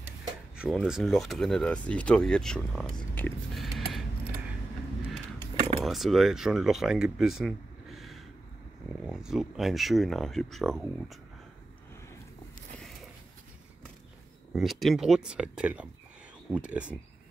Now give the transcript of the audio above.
Schon ist ein Loch drin, das sehe ich doch jetzt schon, Hasenkind. Oh, hast du da jetzt schon ein Loch reingebissen? Oh, so ein schöner, hübscher Hut. Nicht den Brotzeitteller Hut essen.